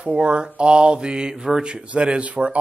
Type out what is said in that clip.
For all the virtues. That is, for